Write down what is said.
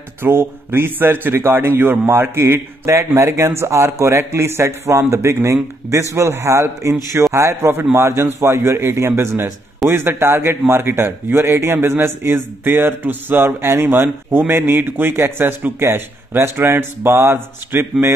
Through research regarding your market that margins are correctly set from the beginning. This will help ensure higher profit margins for your ATM business. Who is the target marketer? Your ATM business is there to serve anyone who may need quick access to cash. Restaurants, bars, strip malls.